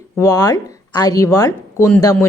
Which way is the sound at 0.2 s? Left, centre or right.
Centre.